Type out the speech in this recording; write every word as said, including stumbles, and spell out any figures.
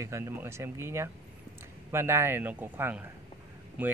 Gần cho mọi người xem kỹ nhé. Vanda này nó có khoảng mười.